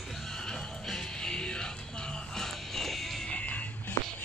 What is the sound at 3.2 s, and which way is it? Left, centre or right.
Music, left.